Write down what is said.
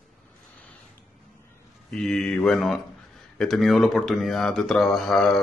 Y bueno, he tenido la oportunidad de trabajar.